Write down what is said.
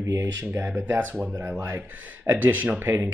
Abbreviation guy, but that's one that I like. Additional paid.